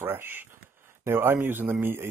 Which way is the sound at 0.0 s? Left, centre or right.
Right.